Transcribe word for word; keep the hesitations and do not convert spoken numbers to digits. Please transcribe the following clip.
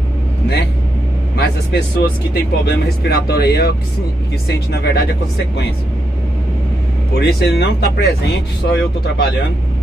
Né? Mas as pessoas que têm problema respiratório aí é o que, se, que sente, na verdade, a consequência. Por isso ele não tá presente, só eu tô trabalhando.